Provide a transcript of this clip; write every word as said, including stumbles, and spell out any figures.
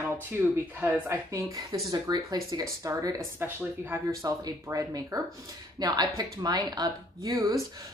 Too, because I think this is a great place to get started, especially if you have yourself a bread maker. Now, I picked mine up used.